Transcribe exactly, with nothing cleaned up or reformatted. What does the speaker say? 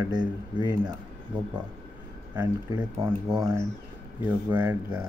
That is Veena Booker, and click on go and you get the.